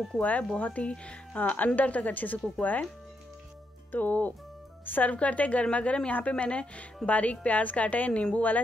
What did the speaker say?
Cook हुआ है, बहुत ही अंदर तक अच्छे से कुक हुआ है। तो सर्व करते हैं गर्मा गर्म। यहाँ पे मैंने बारीक प्याज काटा है नींबू वाला।